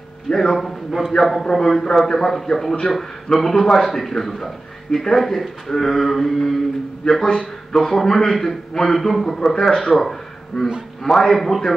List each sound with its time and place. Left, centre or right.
0.3 s a man's voice: centre
0.6 s a man's voice: centre
10.5 s a man's voice: centre
11.3 s speech: centre